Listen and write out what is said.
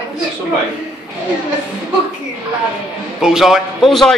Bullseye. Bullseye.